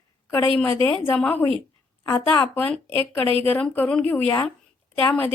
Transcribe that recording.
कढईमध्ये जमा होईल. आता आपण एक कढई गरम करून घेऊया. त्यामध्ये.